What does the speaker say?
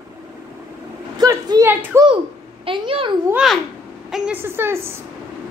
Because we are two and you're one. And your sister is.